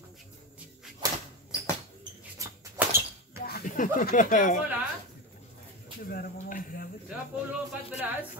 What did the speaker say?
Pindah bola. 10-14.